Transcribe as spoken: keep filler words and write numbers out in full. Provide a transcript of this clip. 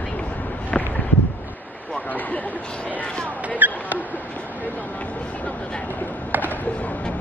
挂竿。可以走吗？可以走吗？你弄得来。